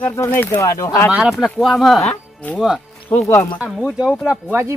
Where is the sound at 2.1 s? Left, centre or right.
Left.